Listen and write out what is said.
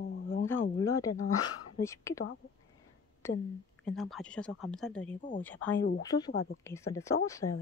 영상을 올려야 되나 싶기도 하고. 아무튼 영상 봐주셔서 감사드리고, 제 방에 옥수수가 몇 개 있었는데 썩었어요.